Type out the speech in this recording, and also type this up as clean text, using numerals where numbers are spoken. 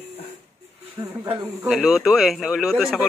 Naluto eh. Nauluto sa